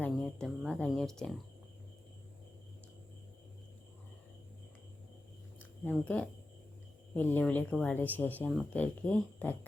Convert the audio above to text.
കഞ്ഞി കൊടുത്തു. ഉമ്മ കഞ്ഞി കുടിച്ചാണ്. നമുക്ക് വെല്ലുവിളിയൊക്കെ വാടിയ ശേഷം നമുക്ക് അതിലേക്ക് തക്കാളി.